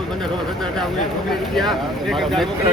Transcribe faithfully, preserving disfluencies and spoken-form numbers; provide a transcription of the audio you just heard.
પંદર, સોળ, સત્તર, અઢાર, ઓગણીસ, ઓગણીસ રૂપિયા. એક હજાર.